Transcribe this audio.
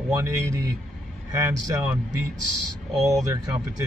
180 hands down beats all their competition.